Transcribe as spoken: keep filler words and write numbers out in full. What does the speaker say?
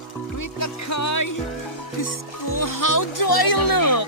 Wait, Lakay. Diyos ko, how do I look?